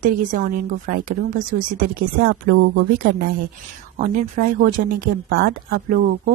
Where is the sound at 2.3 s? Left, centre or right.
Right.